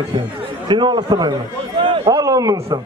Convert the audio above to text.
Seni olishtirmayman. Ol 10 ming so'm.